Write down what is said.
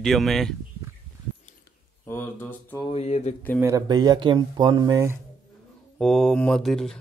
Video में। और दोस्तों ये देखते मेरा भैया के फोन में वो मदिर।